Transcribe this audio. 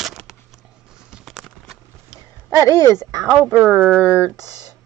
That is Albert.